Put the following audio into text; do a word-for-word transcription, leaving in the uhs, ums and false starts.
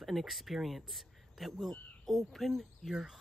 An experience that will open your